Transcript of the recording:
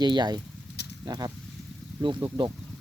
ใหญ่ๆ นะครับ ลูกดกๆ